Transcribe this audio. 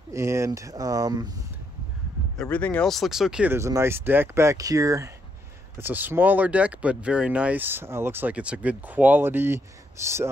And everything else looks okay. There's a nice deck back here. It's a smaller deck, but very nice. Looks like it's a good quality.